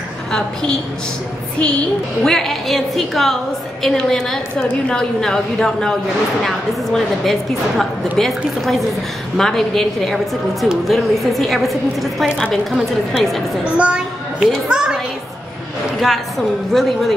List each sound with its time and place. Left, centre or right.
0.3 s a woman's voice: centre
2.2 s a woman's voice: centre
13.7 s a child's voice: centre
16.0 s a woman's voice: centre